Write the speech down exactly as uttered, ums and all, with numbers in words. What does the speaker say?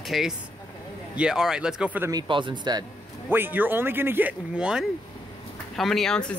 Case? Yeah, all right, let's go for the meatballs instead. Wait, you're only gonna get one? How many ounces?